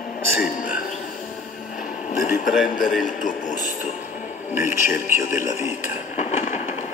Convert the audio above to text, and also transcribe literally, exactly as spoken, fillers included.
Simba, devi prendere il tuo posto nel cerchio della vita.